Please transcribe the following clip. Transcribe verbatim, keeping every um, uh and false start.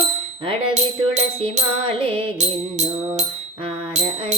ಅಡವಿ ತುಳಸಿ ಮಾಲೆಗಿನ್ನು ಆರ.